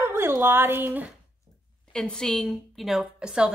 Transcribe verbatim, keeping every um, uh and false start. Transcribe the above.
Probably lotting and seeing, you know, sell